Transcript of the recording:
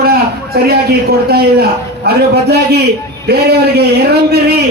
ಸರಿಯಾಗಿ ಕೊಡ್ತಾ ಇಲ್ಲ. ಅದ್ರ ಬದಲಾಗಿ ಬೇರೆಯವರಿಗೆ ಎರಂಬಿರಿ.